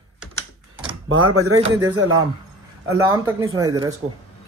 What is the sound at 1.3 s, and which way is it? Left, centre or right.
Speech, right.